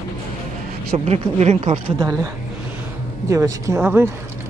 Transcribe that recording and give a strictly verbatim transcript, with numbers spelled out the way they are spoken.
Чтобы грин-карту дали. Девочки, а вы?